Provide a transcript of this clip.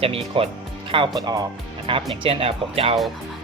จะมีขดเข้าขดออกนะครับ อย่างเช่นผมจะเอา